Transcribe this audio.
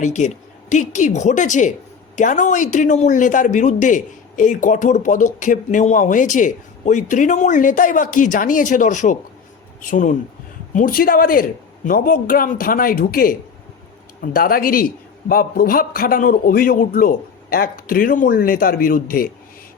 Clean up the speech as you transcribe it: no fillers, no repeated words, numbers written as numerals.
তারিখের। ঠিক কি ঘটেছে, কেন ওই তৃণমূল নেতার বিরুদ্ধে এই কঠোর পদক্ষেপ নেওয়া হয়েছে, ওই তৃণমূল নেতাই বা কি জানিয়েছে দর্শক শুনুন। মুর্শিদাবাদের নবগ্রাম থানায় ঢুকে দাদাগিরি বা প্রভাব খাটানোর অভিযোগ উঠল এক তৃণমূল নেতার বিরুদ্ধে।